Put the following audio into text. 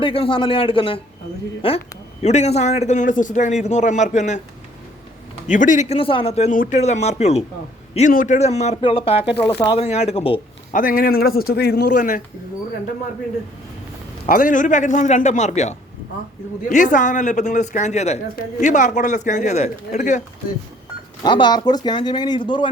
ഇവിടെ ഇരിക്കുന്ന സാധനമല്ലേ ഞാൻ എടുക്കുന്നത്? അത് ശരി. ഇവിടെ ഇരിക്കുന്ന സാധനം എടുക്കുന്ന നിങ്ങളുടെ സിസ്റ്റത്തിൽ അങ്ങനെ 200 MRP തന്നെ. ഇവിടെ ഇരിക്കുന്ന സാധനത്തെ 170 MRP ഉള്ളൂ. ഈ 170 MRP ഉള്ള പാക്കറ്റുള്ള സാധനം ഞാൻ എടുക്കുമ്പോൾ അതെങ്ങനെയാണ് നിങ്ങളുടെ സിസ്റ്റത്തിൽ 200 തന്നെ? 200 രണ്ട് MRP ഉണ്ട്. അതെങ്ങനെ ഒരു പാക്കറ്റ് സാധനം രണ്ട് MRPയാ? ആ, ഇത് പുതിയ. ഈ സാധനമല്ലേ ഇപ്പൊ നിങ്ങൾ സ്കാൻ ചെയ്തേ? ഈ ബാർകോഡല്ലേ സ്കാൻ ചെയ്തേ? എടുക്ക്. ആ ബാർകോഡ് സ്കാൻ ചെയ്യുമ്പോൾ എങ്ങനെ 200?